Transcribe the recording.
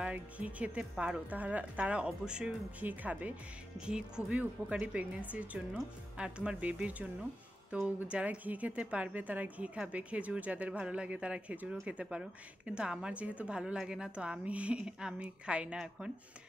আর ঘি খেতে পারো তারা অবশ্যই ঘি খাবে। ঘি খুবই উপকারী প্রেগনেন্সির জন্য আর তোমার বেবির জন্য। তো যারা ঘি খেতে পারবে তারা ঘি খাবে। খেজুর যাদের ভালো লাগে তারা খেজুরও খেতে পারো, কিন্তু আমার যেহেতু ভালো লাগে না তো আমি খাই না এখন।